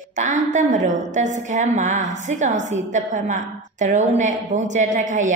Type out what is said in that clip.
တအာင်းတပ်မတော်တပ်စခန်းမှာ စစ်ကောင်စီတပ်ဖွဲ့မှ ဒရုန်းနဲ့ ဗုံးကြဲတိုက်ခိုက်ရ